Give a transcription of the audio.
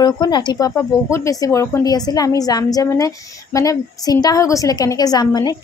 বৰষুণ ৰাতিপুৱাৰ পৰা বহুত বেছি বৰষুণ দি আছিলে। আমি যাম যে মানে চিন্তা হৈ গৈছিলে কেনেকৈ যাম মানে।